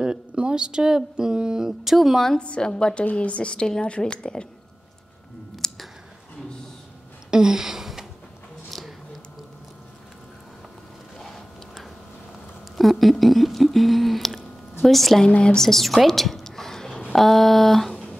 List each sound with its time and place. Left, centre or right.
0.0 s speech: centre
1.7 s speech: centre
2.3 s a woman's voice: centre
5.6 s clicking: centre
7.2 s a sound: centre
11.1 s a sound: centre
12.7 s speech: centre
15.2 s a woman's voice: centre